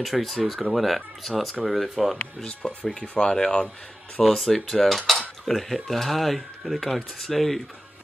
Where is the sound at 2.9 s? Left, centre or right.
Centre.